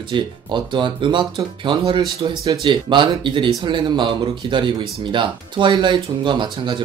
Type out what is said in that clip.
어떠한 음악적 변화를 시도했을지 많은 이들이 설레는 마음으로 기다리고 있습니다. Twilight Zone과 마찬가지로.